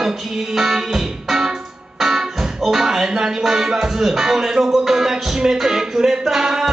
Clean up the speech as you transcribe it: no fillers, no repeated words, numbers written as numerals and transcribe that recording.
時、お前何も言わず俺のこと抱きしめてくれた。